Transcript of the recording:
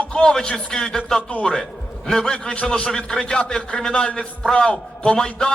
Януковичівської диктатури. Не виключено, що відкриття тих кримінальних справ по Майдану.